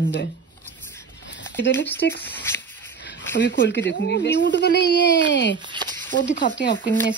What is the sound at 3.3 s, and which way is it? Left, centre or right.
Speech, left.